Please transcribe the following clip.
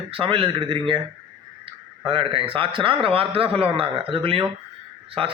சமையல் எதுக்கு எடுக்கிறீங்க? அதெல்லாம் எடுக்காங்க. சாச்சனாங்கிற வார்த்தை தான் சொல்ல வந்தாங்க. அதுக்குள்ளேயும்.